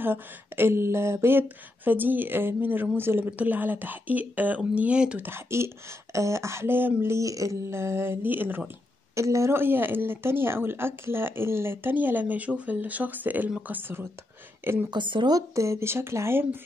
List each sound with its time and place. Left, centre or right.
0.0 s speech: right
1.9 s speech: right
3.3 s speech: right
5.2 s speech: right
6.1 s speech: right
9.1 s a woman's voice: right
9.5 s a woman's voice: right
15.5 s speech: right